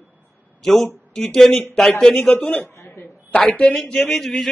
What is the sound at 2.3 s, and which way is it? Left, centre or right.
Speech, left.